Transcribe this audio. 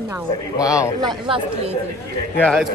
Now. Wow. Last lady. Yeah, it's.